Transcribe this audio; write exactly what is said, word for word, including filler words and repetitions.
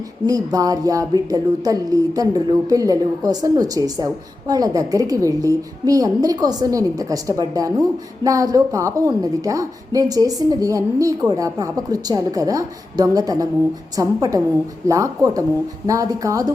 నీ భార్య, బిడ్డలు, తల్లి తండ్రులు, పిల్లలు కోసం నువ్వు చేశావు. వాళ్ళ దగ్గరికి వెళ్ళి, మీ అందరి కోసం నేను ఇంత కష్టపడ్డాను, నాలో పాపం ఉన్నదిట, నేను చేసినది అన్నీ కూడా పాపకృత్యాలు కదా, దొంగతనము, చంపటము, లాక్కోటము, నాది కాదు.